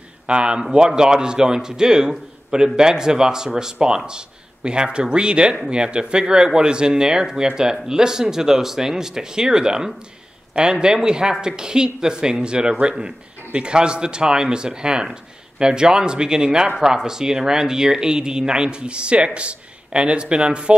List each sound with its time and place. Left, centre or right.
0.3 s speech: right